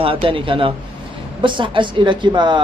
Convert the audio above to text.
تاني كان. بصح أسئلة كيما.